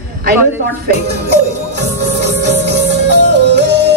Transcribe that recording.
I know it's not fair.